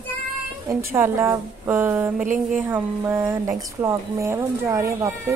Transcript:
इंशाल्लाह मिलेंगे हम नेक्स्ट व्लॉग में। अब हम जा रहे हैं वापस।